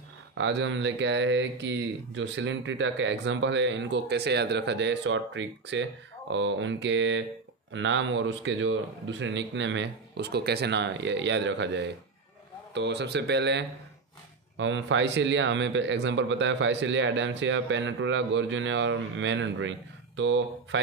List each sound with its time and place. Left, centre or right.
0.3 s a man's voice: right